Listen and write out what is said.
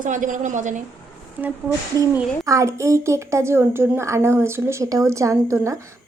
আমার জীবনে কোনো মজা নেই। না, পুরো ক্রিমি রে। আর এই কেকটা যে ওর জন্য আনা হয়েছিল সেটা ও জানতো না।